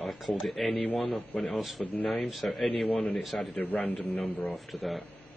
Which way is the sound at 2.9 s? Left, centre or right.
Left.